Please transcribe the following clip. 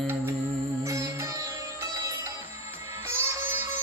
Bí.